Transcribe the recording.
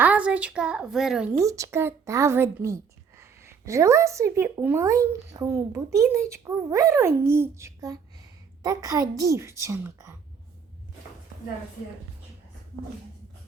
Казочка Веронічка та ведмідь. Жила собі у маленькому будиночку Веронічка, така дівчинка. Зараз я чекай секунду.